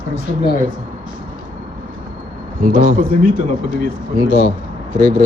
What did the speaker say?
Розслабляються. Да. Позамітано, подивіться. Ну да. Прибрано.